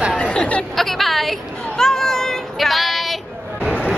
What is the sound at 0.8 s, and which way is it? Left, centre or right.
Speech, centre.